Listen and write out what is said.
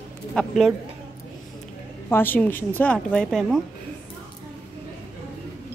Upload washing machines, అటువైపు ఏమో.